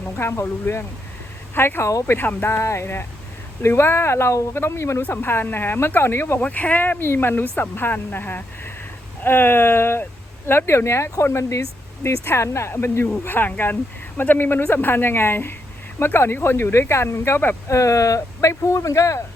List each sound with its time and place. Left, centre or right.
0.4 s a woman's voice: left
5.0 s a woman's voice: left
6.4 s a woman's voice: left
17.7 s speech: left